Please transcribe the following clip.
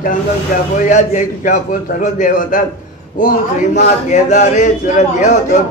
శాపో yeah జైకు శాపో సర్వదేవత. ఓం శ్రీమా కేదారేశ్వర దేవత.